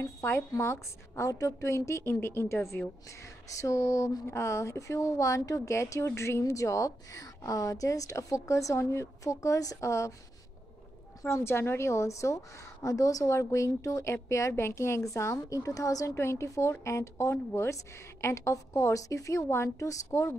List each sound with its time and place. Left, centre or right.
0.0 s speech: left
11.2 s speech: left
16.2 s speech: left